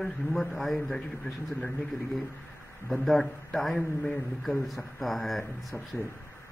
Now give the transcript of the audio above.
हिम्मत आए anxiety depression से लड़ने के लिए, बंदा टाइम में निकल सकता है इन सब से।